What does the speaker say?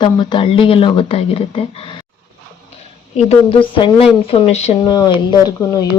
ಸುತ್ತಮುತ್ತ ಹಳ್ಳಿಗೆಲ್ಲ ಗೊತ್ತಾಗಿರುತ್ತೆ. ಇದೊಂದು ಸಣ್ಣ ಇನ್ಫಾರ್ಮೇಷನ್ನು ಎಲ್ಲರಿಗೂ.